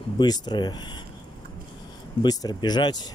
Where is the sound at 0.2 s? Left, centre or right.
Centre.